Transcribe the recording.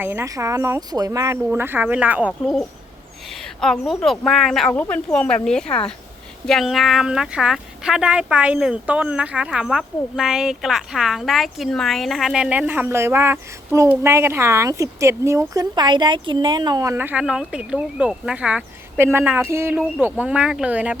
นะคะ น้องสวยมากดูนะคะ เวลาออกลูก ออกลูกดกมากนะออกลูกเป็นพวงแบบนี้ค่ะ อย่างงามนะคะ ถ้าได้ไปหนึ่งต้นนะคะ ถามว่าปลูกในกระถางได้กินไหมนะคะแนะนำเลยว่าปลูกในกระถาง 17 นิ้วขึ้นไปได้กินแน่นอนนะคะ น้องติดลูกดกนะคะ เป็นมะนาวที่ลูกดกมากๆเลยนะ